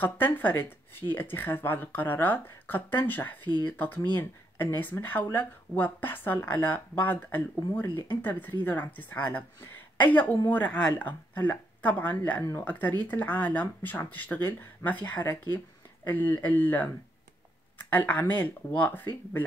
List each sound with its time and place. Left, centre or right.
0.0 s speech: left